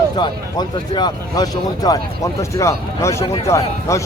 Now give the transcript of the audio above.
50 টাকা, 950, 50 টাকা, 950, 900।